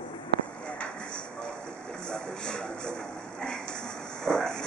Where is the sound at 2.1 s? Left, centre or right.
Centre.